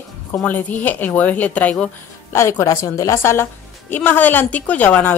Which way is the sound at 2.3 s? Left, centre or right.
Left.